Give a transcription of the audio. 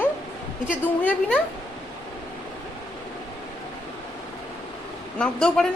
নিচে দুম হয়ে যাবি না? নামতেও পারে।